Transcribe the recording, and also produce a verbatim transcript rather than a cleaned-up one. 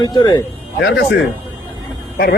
ভিতরে। এর কাছে। পারবেন।